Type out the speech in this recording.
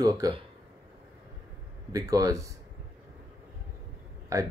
To occur because I